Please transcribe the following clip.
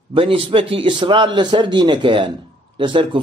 بە نیسبەتی ئیسرار لەسەر دینەکەیان، لەسەر.